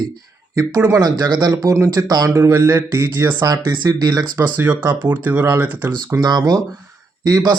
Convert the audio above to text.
ఇప్పుడు మనం జగదల్పూర్ నుంచి తాండూరు వెళ్ళే TGSRTC deluxe bus యొక్క పూర్తి వివరాలు అయితే తెలుసుకుందాము. ఈ బస్సు.